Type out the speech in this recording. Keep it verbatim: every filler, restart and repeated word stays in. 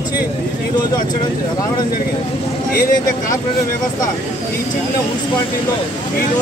ఈరోజు వచ్చడం రావడం జరిగింది. ఏదైతే కార్పొరేట్ వ్యవస్థ ఈ చిన్న మున్సిపాలిటీలో ఈ రోజు.